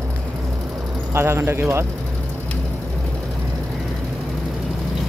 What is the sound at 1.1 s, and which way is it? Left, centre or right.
Speech, right.